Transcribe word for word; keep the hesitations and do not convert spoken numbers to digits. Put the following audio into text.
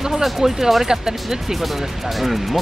の方が効率が悪かったりするっていうことですかね。うん。も